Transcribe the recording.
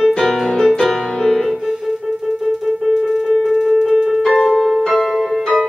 (no speech)